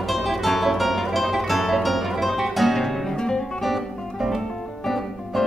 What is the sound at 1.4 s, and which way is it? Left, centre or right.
Music, centre.